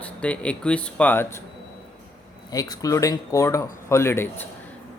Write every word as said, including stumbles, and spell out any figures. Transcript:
ते एकवीस पाच, excluding code holidays.